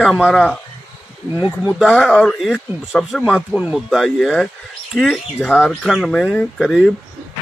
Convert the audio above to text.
हमारा मुख्य मुद्दा है। और एक सबसे महत्वपूर्ण मुद्दा ये है कि झारखंड में करीब